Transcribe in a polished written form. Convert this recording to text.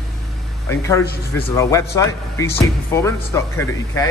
I encourage you to visit our website, bcperformance.co.uk,